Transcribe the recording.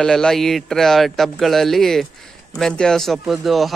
ಅಲ್ಲೆಲ್ಲ ಈ ಟಬ್ಗಳಲ್ಲಿ ಮೆಂತ್ಯ ಸೊಪ್ಪದ್ದು.